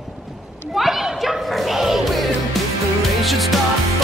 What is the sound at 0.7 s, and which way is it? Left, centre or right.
Music, centre.